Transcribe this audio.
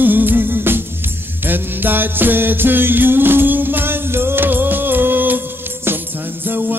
And I treasure you, my love. Sometimes I